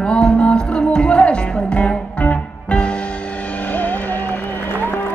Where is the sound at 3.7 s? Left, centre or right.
Left.